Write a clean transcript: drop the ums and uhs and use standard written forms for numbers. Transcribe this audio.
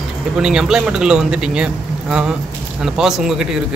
இப்போ நீங்கள் எம்ப்ளாய்மெண்ட்டுக்குள்ளே வந்துட்டீங்க, அந்த பாஸ் உங்ககிட்ட இருக்குது.